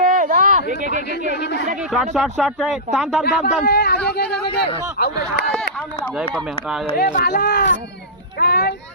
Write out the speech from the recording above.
Shot shot shot, थांब थांब थांब थांब. जय पम्या.